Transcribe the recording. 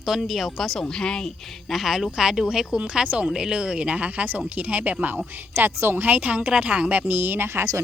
ต้นเดียวก็ส่งให้นะคะ ลูกค้าดูให้คุ้มค่าส่งได้เลยนะคะ ค่าส่งคิดให้แบบเหมา จัดส่งให้ทั้งกระถางแบบนี้นะคะส่วน